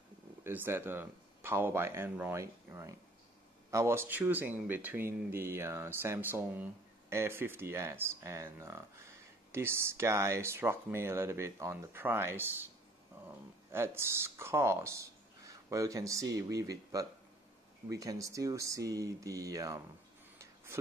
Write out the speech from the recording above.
Is that powered by Android, right? I was choosing between the Samsung A50s and this guy struck me a little bit on the price. At cost, well, you can see Vivid, but we can still see the